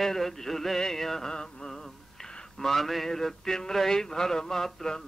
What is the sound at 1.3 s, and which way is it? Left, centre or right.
Mantra, left.